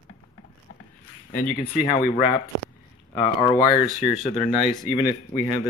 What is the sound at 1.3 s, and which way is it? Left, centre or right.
Speech, left.